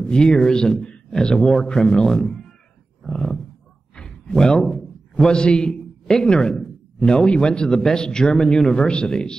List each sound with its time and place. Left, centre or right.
0.0 s speech: centre
3.0 s roaring cats: centre
3.9 s a sound: centre
5.1 s a man's voice: centre
6.5 s a sound: centre
7.2 s speech: centre